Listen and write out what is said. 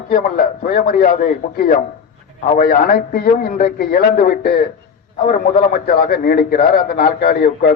முக்கியமல்ல, சுயமரியாதை முக்கியம். அவை அனைத்தையும் இன்றைக்கு இழந்துவிட்டு அவர் முதலமைச்சராக நீடிக்கிறார். அந்த நாற்காலியை உட்கார்ந்து.